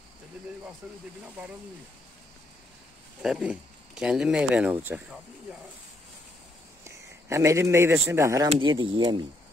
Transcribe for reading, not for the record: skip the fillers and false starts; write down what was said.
Eli meyvasının dibine varılmıyor. Tabii. Kendi meyven olacak. Tabii ya. Hem elin meyvesini ben haram diye de yiyemeyim.